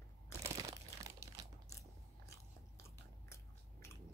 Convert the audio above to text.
(no speech)